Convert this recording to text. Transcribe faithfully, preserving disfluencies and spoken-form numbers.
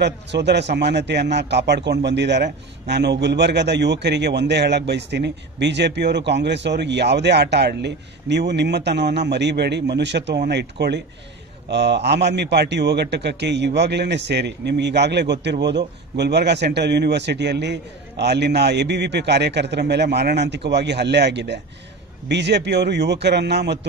ಸೋದರ ಸಮಾನತೆಯನ್ನು ಕಾಪಾಡ್ಕೊಂಡು ಬಂದಿದ್ದಾರೆ. ನಾನು ಗುಲ್ಬರ್ಗದ ಯುವಕರಿಗೆ ಒಂದೇ ಹೇಳಕ್ಕೆ ಬಯಸ್ತೀನಿ, ಬಿ ಜೆ ಪಿಯವರು ಕಾಂಗ್ರೆಸ್ ಅವರು ಯಾವುದೇ ಆಟ ಆಡಲಿ, ನೀವು ನಿಮ್ಮತನವನ್ನು ಮರಿಬೇಡಿ, ಮನುಷ್ಯತ್ವವನ್ನು ಇಟ್ಕೊಳ್ಳಿ. ಆಮ್ ಆದ್ಮಿ ಪಾರ್ಟಿ ಯುವ ಘಟಕಕ್ಕೆ ಇವಾಗಲೇ ಸೇರಿ. ನಿಮ್ಗೆ ಈಗಾಗಲೇ ಗೊತ್ತಿರ್ಬೋದು, ಗುಲ್ಬರ್ಗಾ ಸೆಂಟ್ರಲ್ ಯೂನಿವರ್ಸಿಟಿಯಲ್ಲಿ ಅಲ್ಲಿನ A B V P ಕಾರ್ಯಕರ್ತರ ಮೇಲೆ ಮಾರಣಾಂತಿಕವಾಗಿ ಹಲ್ಲೆ ಆಗಿದೆ. ಬಿ ಜೆ ಪಿಯವರು ಯುವಕರನ್ನ ಮತ್ತು